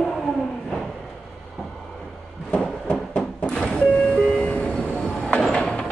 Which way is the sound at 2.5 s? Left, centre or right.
Left.